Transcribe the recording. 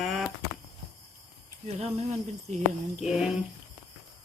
บ อย่าทำให้มันเป็นสีอย่างนั้น แกง